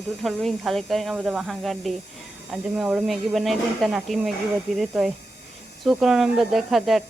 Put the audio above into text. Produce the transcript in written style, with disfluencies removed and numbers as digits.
બધું ઠલવીને ખાલી કરીને બધા વાહન કાઢી દઈએ. આજે મેં હવે મેગી બનાવી હતી ને ત્યાં આટલી મેગી વધી રહી તોય છોકરાને બધા ખાધા.